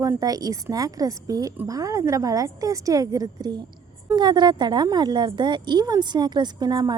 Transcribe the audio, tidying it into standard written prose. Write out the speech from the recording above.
ಅಂತ ಈ snack recipe ಭಾಳ ಅಂದ್ರೆ ಭಾಳ ಟೇಸ್ಟಿಯಾಗಿರುತ್ತೆ ರೀ. ಹಂಗಾದ್ರೆ ತಡ ಮಾಡ್ಲಾರ್ದ ಈ ಒಂದು ಸ್ನ್ಯಾಕ್ ರೆಸಿಪಿನ.